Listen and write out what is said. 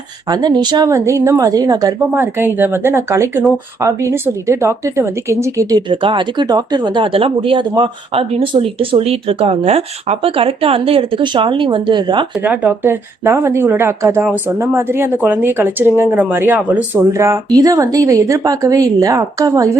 அந்த நிஷா வந்து இந்த மாதிரி நான் கர்ப்பமா இருக்கேன், இதை வந்து நான் கலைக்கணும் அப்படின்னு சொல்லிட்டு டாக்டர்கிட்ட வந்து கெஞ்சி கேட்டுட்டு இருக்கா. அதுக்கு டாக்டர் வந்து அதெல்லாம் முடியாதுமா அப்படின்னு சொல்லிட்டு இருக்காங்க. அப்ப கரெக்டா அந்த இடத்துக்கு ஷாலினி வந்துடுறா. டாக்டர், நான் வந்து இவளோட அக்கா தான், அவ சொன்ன மாதிரி அந்த குழந்தைய கலைச்சிருங்கிற மாதிரி அவளும் சொல்றா. இதை வந்து இவ எதிர்பார்க்கவே இல்ல. அக்காவா இவ